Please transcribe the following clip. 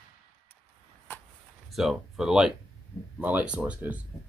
So for the light, my light source, because